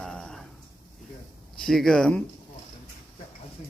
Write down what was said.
지금.